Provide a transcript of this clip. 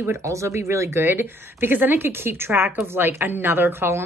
Would also be really good because then I could keep track of like another column.